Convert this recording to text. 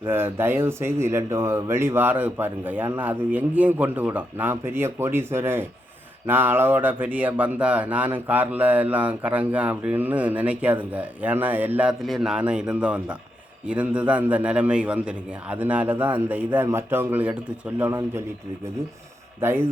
தயவு செய்து இல்லைன்ட்டு வெளி வார பாருங்கள். ஏன்னா அது எங்கேயும் கொண்டு விடும். நான் பெரிய கோடீஸ்வரன், நான் அளவோட பெரிய பந்தா, நானும் காரில் எல்லாம் கறங்க அப்படின்னு நினைக்காதுங்க. ஏன்னா எல்லாத்துலேயும் நானும் இருந்தவன் தான், இருந்து தான் இந்த நிலைமை வந்திருக்கேன். அதனால தான் அந்த இதை மற்றவங்களுக்கு எடுத்து சொல்லணும்னு சொல்லிட்டு இருக்குது. தயவு.